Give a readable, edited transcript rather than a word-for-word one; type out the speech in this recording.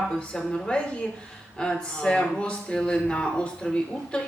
Трапився в Норвегії. Це розстріли на острові Утой.